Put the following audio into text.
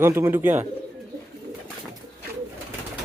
এখন তুমি ঢুকিয়া।